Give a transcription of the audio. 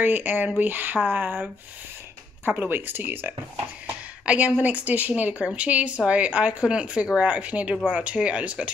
And we have a couple of weeks to use it. Again, for next dish, he needed cream cheese, so I couldn't figure out if he needed one or two. I just got